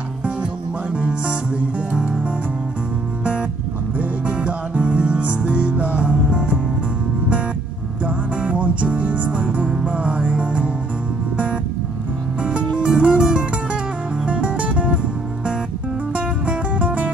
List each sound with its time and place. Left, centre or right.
0.9 s music: right
4.0 s music: centre
8.0 s music: right
12.4 s music: centre
16.2 s music: right